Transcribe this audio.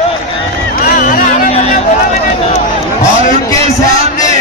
और उनके सामने।